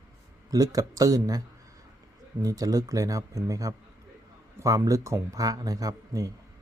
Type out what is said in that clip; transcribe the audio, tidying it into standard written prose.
ลึกกับตื้นนะ นี่จะลึกเลยนะครับเห็นไหมครับ ความลึกของพระนะครับนี่